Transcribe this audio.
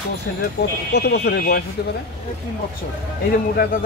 করছেন, এটা কত বছরের বয়স হতে পারে? 3 বছর। এই যে মোটা।